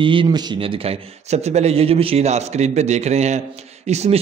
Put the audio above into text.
तीन मशीनें दिखाएं। सबसे पहले ये जो मशीन आप स्क्रीन पे देख रहे हैं, इस।